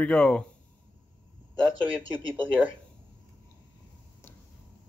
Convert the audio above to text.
We go. That's why we have two people here.